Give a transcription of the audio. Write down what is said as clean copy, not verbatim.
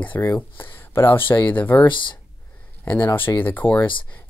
Through. But I'll show you the verse, and then I'll show you the chorus,